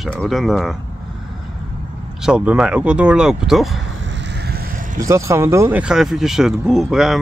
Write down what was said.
Zo, dan zal het bij mij ook wel doorlopen, toch? Dus dat gaan we doen. Ik ga eventjes de boel opruimen.